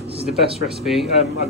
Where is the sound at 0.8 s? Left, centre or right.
Centre.